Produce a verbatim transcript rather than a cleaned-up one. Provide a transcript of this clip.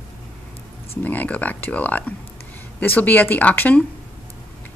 Something I go back to a lot. This will be at the auction.